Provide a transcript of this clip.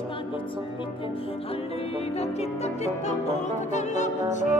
について春が来た来たお宝。